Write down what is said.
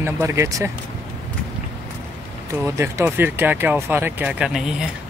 Number gate से। तो देखता हूँ फिर क्या क्या ऑफर है, क्या क्या नहीं है।